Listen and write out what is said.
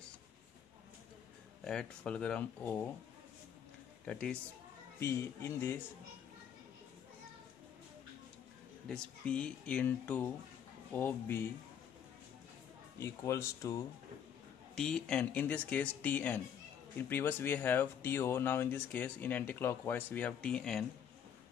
At fulcrum O, that is P. In this, it is P into OB equals to TN. In this case TN. In previous we have TO, now in this case in anti-clockwise we have TN.